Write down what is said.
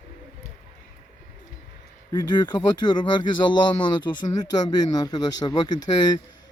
Videoyu kapatıyorum. Herkes Allah'a emanet olsun. Lütfen beğenin arkadaşlar. Bakın.